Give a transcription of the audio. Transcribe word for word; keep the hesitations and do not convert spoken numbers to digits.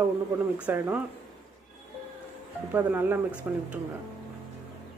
ஒன்றுக்கு ஒன்று மிக்ஸ் ஆகிடும். இப்போ அதை நல்லா மிக்ஸ் பண்ணி விட்ருங்க.